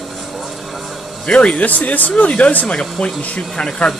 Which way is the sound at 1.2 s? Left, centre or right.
Left.